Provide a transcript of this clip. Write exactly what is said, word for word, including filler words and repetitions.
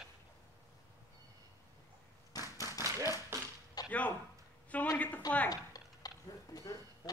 Yo, someone get the flag.